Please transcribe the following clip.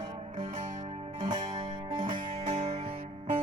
(no speech)